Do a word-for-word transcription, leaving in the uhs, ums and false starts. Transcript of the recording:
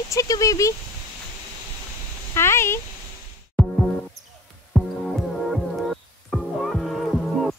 Chhotu baby, hi.